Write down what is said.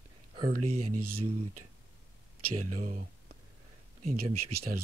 Early یعنی زود، جلو. اینجا می‌شه بیشتر.